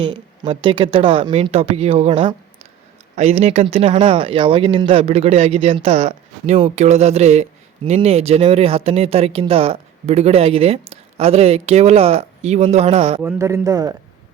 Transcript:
ಮತ್ತೆ ಕೆತ್ತಡ ಮೇನ್ ಟಾಪಿಕ್ಗೆ ಹೋಗೋಣ. ಐದನೇ ಕಂತಿನ ಹಣ ಯಾವಾಗಿನಿಂದ ಬಿಡುಗಡೆ ಆಗಿದೆ ಅಂತ ನೀವು ಕೇಳೋದಾದರೆ, ನಿನ್ನೆ ಜನವರಿ 10ನೇ ತಾರೀಕಿಂದ ಬಿಡುಗಡೆ ಆಗಿದೆ. ಆದರೆ ಕೇವಲ ಈ ಒಂದು ಹಣ 1ರಿಂದ.